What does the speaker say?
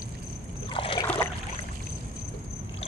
(no speech)